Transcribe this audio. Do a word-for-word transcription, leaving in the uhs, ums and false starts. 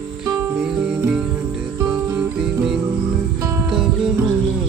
මේ නිහඬ බව බිඳින්න තව මොන.